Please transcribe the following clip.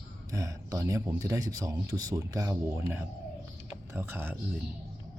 ตอนนี้ผมจะได้ 12.09 โวลต์นะครับ ถ้าขาอื่น